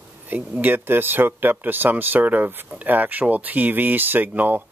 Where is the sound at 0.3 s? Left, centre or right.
Right.